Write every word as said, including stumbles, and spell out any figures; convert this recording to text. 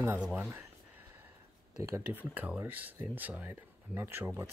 Another one. They got different colors inside. I'm not sure what's